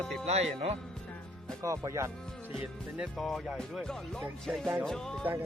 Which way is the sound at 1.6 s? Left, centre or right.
Right.